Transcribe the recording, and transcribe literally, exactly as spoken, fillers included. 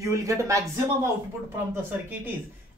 You will get maximum output from the circuit is.